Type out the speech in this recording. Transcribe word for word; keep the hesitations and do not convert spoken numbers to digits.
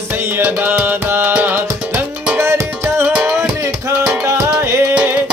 सैयदां दा लंगर जहान खांदा ए।